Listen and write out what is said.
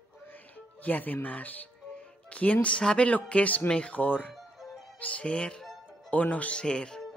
Y además, ¿quién sabe lo que es mejor, ser o no ser?